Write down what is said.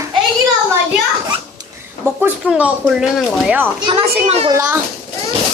애기란 말이야? 먹고 싶은 거 고르는 거예요. 하나씩만 골라.